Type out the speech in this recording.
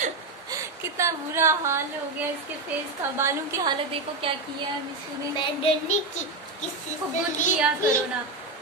कितना बुरा हाल हो गया इसके फेस का, बालों की हालत देखो क्या किया है मिसू ने। मैं डरने की किसी से किया करो ना।